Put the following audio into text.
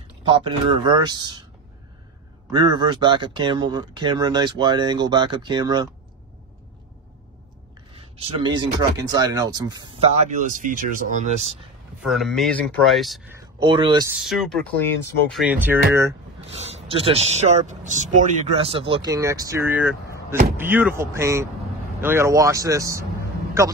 Pop it in reverse. Rear reverse backup camera, nice wide angle backup camera. Just an amazing truck inside and out. Some fabulous features on this for an amazing price. Odorless, super clean, smoke-free interior. Just a sharp, sporty, aggressive looking exterior. This beautiful paint. You only got to wash this a couple